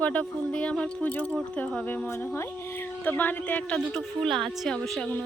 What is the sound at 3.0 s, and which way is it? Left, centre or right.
Speech, left.